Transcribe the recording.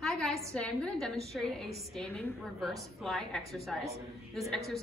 Hi guys, today I'm going to demonstrate a standing reverse fly exercise. This exercise